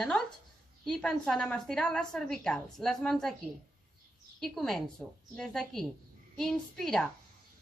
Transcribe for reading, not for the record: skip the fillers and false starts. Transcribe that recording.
Genolls i pensant en estirar les cervicals, les mans aquí. I començo des d'aquí. Inspira.